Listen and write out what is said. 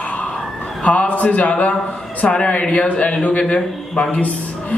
Half से ज़्यादा सारे आइडियाज़ एल्डो के थे, बाकी।